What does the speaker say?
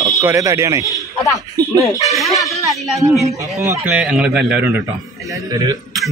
ഒക്കെ ഒരേ തടിയാണേ. അപ്പൊ മക്കളെ ഞങ്ങളിത് എല്ലാവരും ഉണ്ട് കേട്ടോ. ഒരു.